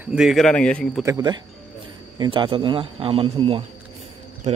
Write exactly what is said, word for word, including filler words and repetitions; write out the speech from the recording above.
Di kira ya sing putih-putih. Yang cacat nah, aman semua.